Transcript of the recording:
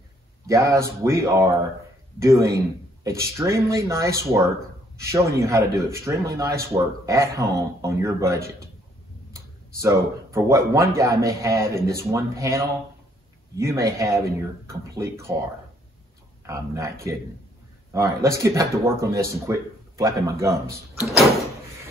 Guys, we are doing extremely nice work, showing you how to do extremely nice work at home on your budget. So for what one guy may have in this one panel, you may have in your complete car. I'm not kidding. All right, let's get back to work on this and quit flapping my gums.